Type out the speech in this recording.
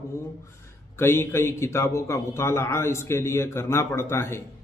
हूँ। कई कई किताबों का मुताला इसके लिए करना पड़ता है।